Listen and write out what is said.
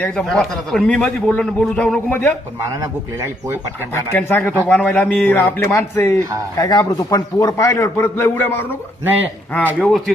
एकदम. पण मी मध्ये बोललो ना, बोलू जाऊ नको मध्ये. पण मला ना भूक लागली, पोहे पटकन. पटकन सांगतो बनवायला मी, आपले माणसं आहे. हा. काय घाबरतो, पण पोर पाहिल्यावर परत लय उड्या मारू नको. नाही. हा, व्यवस्थित.